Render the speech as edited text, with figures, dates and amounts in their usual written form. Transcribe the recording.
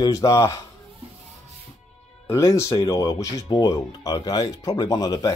Use the linseed oil, which is boiled, okay? It's probably one of the best.